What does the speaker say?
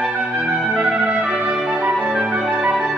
(no speech)